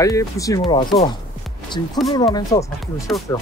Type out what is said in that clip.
IFC몰 와서 지금 크루런해서 4km 쉬었어요.